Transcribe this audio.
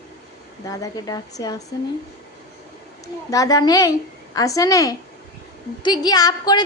দাদাকে ডাকছে, আসেনি। দাদা নেই, আসেনি। তুই গিয়ে আপ করে।